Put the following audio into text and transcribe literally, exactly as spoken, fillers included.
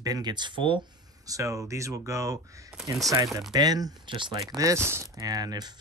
Bin gets full. So these will go inside the bin just like this. And if